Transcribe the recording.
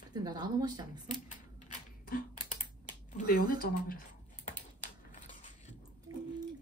그때 나 나눠 마시지 않았어? 근데 연했잖아, 그래서.